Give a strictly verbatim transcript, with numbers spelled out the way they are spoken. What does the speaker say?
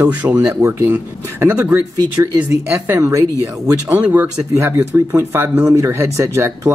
Social networking. Another great feature is the F M radio, which only works if you have your three point five millimeter headset jack plugged.